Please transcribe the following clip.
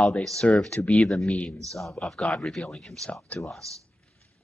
They serve to be the means of God revealing himself to us.